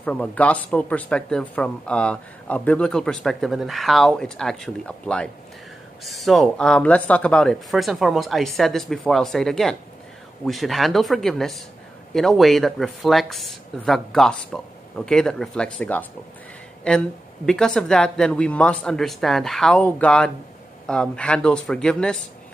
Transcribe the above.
From a gospel perspective, from a biblical perspective, and then how it's actually applied. So let's talk about it. First and foremost, I said this before, I'll say it again. We should handle forgiveness in a way that reflects the gospel. Okay, that reflects the gospel. And because of that, then we must understand how God handles forgiveness.